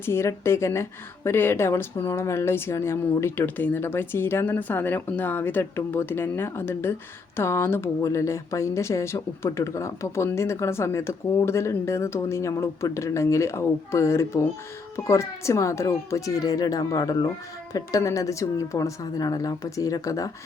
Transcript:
ചീര ഇട്ടേക്ക് തന്നെ ഒരു ടേബിൾ സ്പൂണോളം വെള്ളം ഒഴിച്ചാണ് ഞാൻ മൂടിയിട്ട് കൊടുത്തിരുന്നത്. അപ്പോൾ ചീര എന്ന് പറഞ്ഞ സാധനം ഒന്ന് ആവി തട്ടുമ്പോൾ തന്നെ അതുണ്ട് താന്ന് പോകുമല്ലോ അല്ലേ. അപ്പോൾ അതിന്റെ ശേഷം ഉപ്പിട്ട് കൊടുക്കണം. അപ്പോൾ പൊന്തി നിൽക്കുന്ന സമയത്ത് കൂടുതൽ ഉണ്ടെന്ന് തോന്നി നമ്മൾ ഉപ്പിട്ടിട്ടുണ്ടെങ്കിൽ ആ ഉപ്പ് ഏറിപ്പോവും. അപ്പോൾ കുറച്ച് മാത്രമേ ഉപ്പ് ചീരയിലിടാൻ പാടുള്ളൂ. പെട്ടെന്ന് തന്നെ അത് ചുങ്ങിപ്പോണ സാധനമാണല്ലോ. അപ്പോൾ ചീരക്കഥ.